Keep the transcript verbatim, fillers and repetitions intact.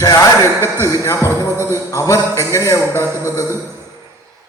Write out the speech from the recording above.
പക്ഷെ ആ രംഗത്ത് ഞാൻ പറഞ്ഞു വന്നത്, അവർ എങ്ങനെയാണ് ഉണ്ടാക്കുന്നത്?